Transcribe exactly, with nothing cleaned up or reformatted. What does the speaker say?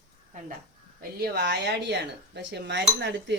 കണ്ട, വലിയ വായാടിയാണ്, പക്ഷെ മരുന്നടുത്ത്.